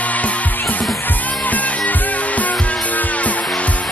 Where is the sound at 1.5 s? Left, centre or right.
Left.